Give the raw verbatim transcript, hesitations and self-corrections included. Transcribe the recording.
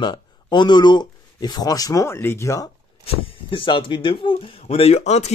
En holo. Et franchement, les gars, c'est un truc de fou. On a eu un.